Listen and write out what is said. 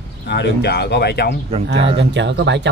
Đường chợ có bãi trống. Gần chợ. Gần chợ có bãi trống.